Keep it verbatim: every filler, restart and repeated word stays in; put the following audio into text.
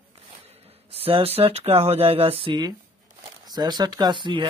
सड़सठ का हो जाएगा सी, सड़सठ का सी है।